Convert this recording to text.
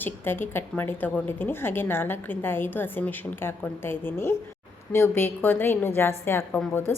ಚಿಕ್ಕದಾಗಿ ಕಟ್ ಮಾಡಿ ತೊಗೊಂಡಿದ್ದೀನಿ. ಹಾಗೆ 4ರಿಂದ 5 ಹಸಿಮೆಣ್ಸಿನ್ಕಾಯಿ ಹಾಕ್ಕೊತಾ ಇದ್ದೀನಿ. ನೀವು ಬೇಕು ಅಂದರೆ ಇನ್ನೂ ಜಾಸ್ತಿ ಹಾಕ್ಕೊಬೋದು.